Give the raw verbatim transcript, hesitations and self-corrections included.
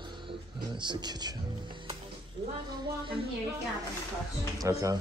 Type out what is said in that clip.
That's the kitchen. I'm here if you have any questions. Okay.